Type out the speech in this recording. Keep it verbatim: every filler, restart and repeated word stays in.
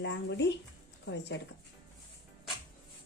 എല്ലാം കൂടി കുഴച്ചെടുക്കാം.